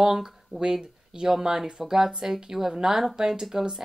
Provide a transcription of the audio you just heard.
With your money. For God's sake, you have Nine of Pentacles.